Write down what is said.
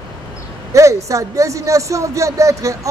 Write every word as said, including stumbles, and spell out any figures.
Et sa désignation vient d'être.